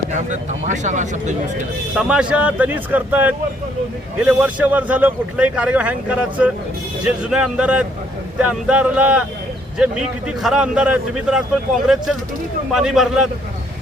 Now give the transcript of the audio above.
त्यानंतर तमाशा हा शब्द यूज केला. तमाशा त्यांनीच करतायत. गेले वर्षभर झालं कुठलाही कार्यक्रम हँग करायचं. जे जुने आमदार आहेत त्या आमदारला जे मी किती खरा आमदार आहे, तुम्ही तर आज पण काँग्रेसचेच पाणी भरलात.